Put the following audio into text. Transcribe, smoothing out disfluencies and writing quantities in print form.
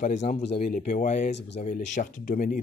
Par exemple, vous avez les POAS, vous avez les chartes de domaine.